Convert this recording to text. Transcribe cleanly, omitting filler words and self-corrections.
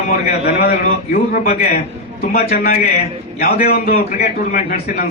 ಅವ್ರಿಗೆ ಧನ್ಯವಾದಗಳು. ಇವ್ರ ಬಗ್ಗೆ ತುಂಬಾ ಚೆನ್ನಾಗಿ ಯಾವುದೇ ಒಂದು ಕ್ರಿಕೆಟ್ ಟೂರ್ನಮೆಂಟ್ ನಡೆಸಿ ನಾನು.